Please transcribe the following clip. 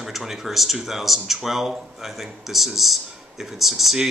21st, 2012. I think this is, if it succeeds,